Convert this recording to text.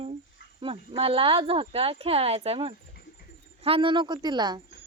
म्हण, मला झोका खेळायचा म्हण. हाणू नको तिला.